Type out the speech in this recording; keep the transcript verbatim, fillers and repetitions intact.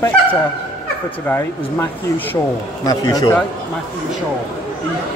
Inspector for today was Matthew Shaw. okay? Matthew Shaw. Matthew Shaw. He